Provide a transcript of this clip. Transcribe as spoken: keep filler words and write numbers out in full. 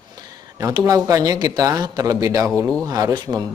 Nah, untuk melakukannya kita terlebih dahulu harus membuat